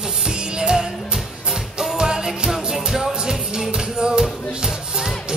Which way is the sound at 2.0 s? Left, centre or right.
Right.